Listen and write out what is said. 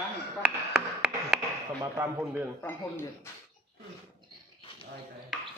ប្រហែល5ហ៊ុនទៀត 5ហ៊ុនទៀត។